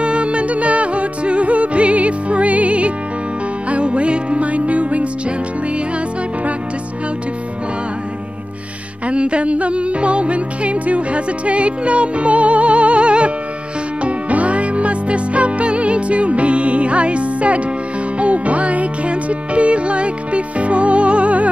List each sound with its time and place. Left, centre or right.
0.0 s music: right
9.0 s music: right